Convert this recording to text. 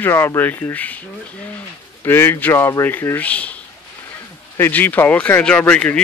Jawbreakers. Big jawbreakers. Hey, G-Paw, what kind of jawbreaker do